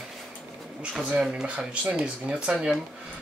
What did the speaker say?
Uszkodzeniami mechanicznymi, zgnieceniem.